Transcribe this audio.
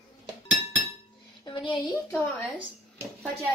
En wanneer jy hier klaar is, vat jy